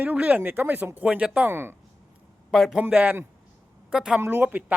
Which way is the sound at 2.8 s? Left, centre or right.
Right.